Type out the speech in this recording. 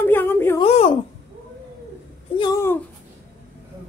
Yummy, ho. Yo.